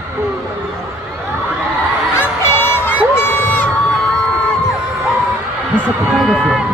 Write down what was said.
벌써 팔아야겠어.